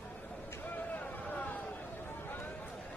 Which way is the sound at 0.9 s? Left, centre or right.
Left.